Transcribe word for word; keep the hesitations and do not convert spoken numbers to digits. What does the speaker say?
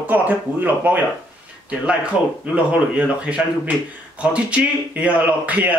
Có thế cú là bao giờ thì lại khâu lúc là họ lười là khi sáng chụp đi khó thì chỉ giờ là khi.